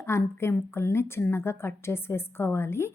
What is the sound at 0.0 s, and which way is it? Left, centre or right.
A woman's voice, left.